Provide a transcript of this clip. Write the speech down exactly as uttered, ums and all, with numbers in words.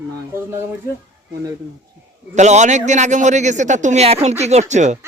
তাহলে অনেক দিন আগে মরে গেছে, তা তুমি এখন কি করছো?